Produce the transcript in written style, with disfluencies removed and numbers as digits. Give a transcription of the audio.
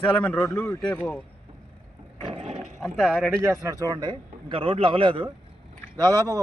విశాలమైన రోడ్లు ఇటేపు అంతా రెడీ చేస్తున్నారు చూడండి. ఇంకా రోడ్లు అవ్వలేదు. దాదాపు.